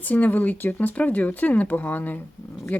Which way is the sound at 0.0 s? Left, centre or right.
Left.